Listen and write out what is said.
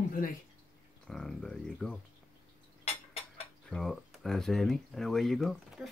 Company. And there you go. So there's Amy, and away you go.